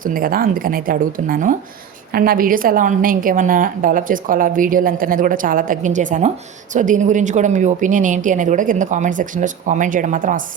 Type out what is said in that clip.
కదా, అందుకని అయితే అడుగుతున్నాను. అండ్ నా వీడియోస్ ఎలా ఉంటున్నాయి, ఇంకేమన్నా డెవలప్ చేసుకోవాలా, వీడియోలు ఎంత అనేది కూడా చాలా తగ్గించేశాను. సో దీని గురించి కూడా మీ ఒపీనియన్ ఏంటి అనేది కూడా కింద కామెంట్ సెక్షన్లో కామెంట్ చేయడం మాత్రం అస్సలు.